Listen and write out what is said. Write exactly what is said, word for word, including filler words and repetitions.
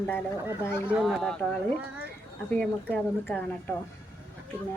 കണ്ടാലോ, ഒതായിൽ വന്നതാട്ടോ ആള്. അപ്പോൾ നമുക്ക് അതൊന്ന് കാണട്ടോ. പിന്നെ.